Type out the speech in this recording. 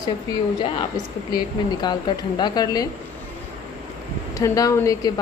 Free हो जाए। आप इसको प्लेट में निकाल कर ठंडा कर लें। ठंडा होने के बाद।